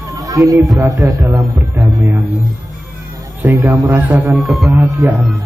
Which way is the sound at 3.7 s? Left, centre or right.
Right.